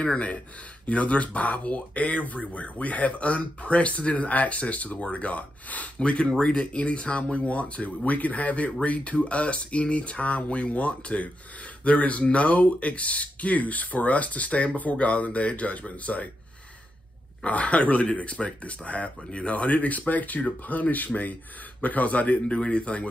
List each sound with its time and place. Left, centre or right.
0.0 s speech: left
5.9 s speech: left
17.5 s speech: left